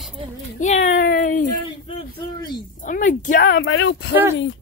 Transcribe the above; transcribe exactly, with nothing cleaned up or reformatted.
Yay! Oh my god, My Little Pony.